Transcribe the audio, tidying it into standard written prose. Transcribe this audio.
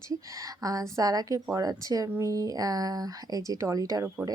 আর সারাকে পড়াচ্ছি আমি এই যে ট্রলিটার উপরে।